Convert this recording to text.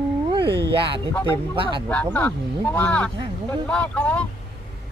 ยญาตินี่เต็มบ้านเขาไม่หุงไม่กินก็ช่างเขา เห็นแม่เขา